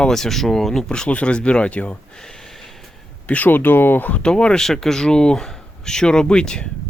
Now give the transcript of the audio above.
Що, ну, прийшлось розбирати його. Пішов до товариша, кажу, що робить.